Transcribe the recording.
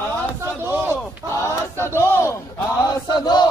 아싸 너! 아싸 너! 아싸 너!